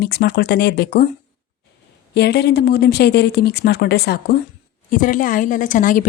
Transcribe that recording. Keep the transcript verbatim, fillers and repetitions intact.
Mix ಮಾಡ್ಕೊಳ್ತಾನೆ ಇರಬೇಕು. ಎರಡರಿಂದ ಮೂರು ನಿಮಿಷ ಇದೇ ರೀತಿ ಮಿಕ್ಸ್ ಮಾಡಿಕೊಂಡ್ರೆ ಸಾಕು. ಇದರಲ್ಲಿ ಆಯಿಲೆಲ್ಲ ಚೆನ್ನಾಗಿ.